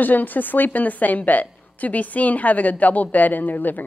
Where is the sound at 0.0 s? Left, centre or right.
Left.